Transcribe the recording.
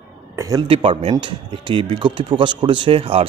health department একটি বিজ্ঞপ্তি প্রকাশ করেছে, আর